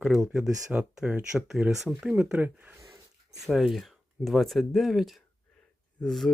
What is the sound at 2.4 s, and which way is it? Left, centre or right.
Speech, right.